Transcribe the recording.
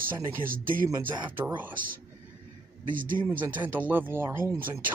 Sending his demons after us. These demons intend to level our homes and kill.